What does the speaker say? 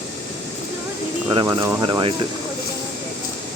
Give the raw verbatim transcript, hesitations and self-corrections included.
വളരെ മനോഹരമായിട്ട്.